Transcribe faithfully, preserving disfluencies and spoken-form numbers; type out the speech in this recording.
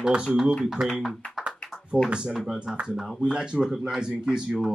Also, we will be praying for the celebrant after now. We'd like to recognize you in case you're